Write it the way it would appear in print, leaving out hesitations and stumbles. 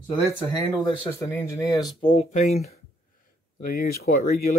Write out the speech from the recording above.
So that's a handle, that's just an engineer's ball peen that I use quite regularly.